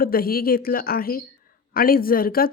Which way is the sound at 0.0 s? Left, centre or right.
Left.